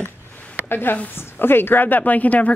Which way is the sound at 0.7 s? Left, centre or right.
Left.